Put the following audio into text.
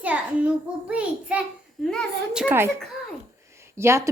Ну побий, це не Чекай. Чекай. Я тобі.